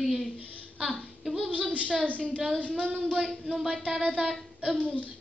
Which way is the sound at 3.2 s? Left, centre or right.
Centre.